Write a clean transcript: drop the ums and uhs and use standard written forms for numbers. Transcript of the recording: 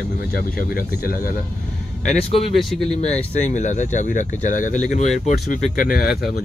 भी मैं चाबी शाबी रख के चला गया था। एंड इसको भी बेसिकली मैं इस तरह ही मिला था, चाबी रख के चला गया था, लेकिन वो एयरपोर्ट से भी पिक करने आया था।